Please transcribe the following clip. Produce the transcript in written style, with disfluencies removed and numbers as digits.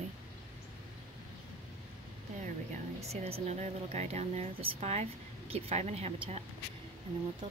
There we go. You see there's another little guy down there. There's five. Keep five in a habitat. And then what they'll